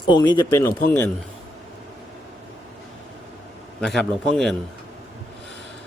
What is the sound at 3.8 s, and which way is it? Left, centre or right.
Speech, centre.